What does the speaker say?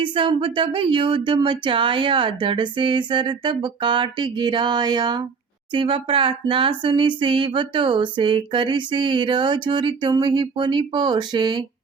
શંભ તબ યુદ્ધ મચાયા, ધડ સે સર તબ કાટી ગિરાયા. શિવ પ્રાર્થના સુની શિવ તોષે, કરી શિર ઝોરી તુમ હિ પુનિ પોષે.